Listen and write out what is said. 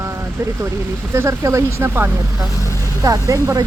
Території лісу. Це ж археологічна пам'ятка. Так, день боротьби.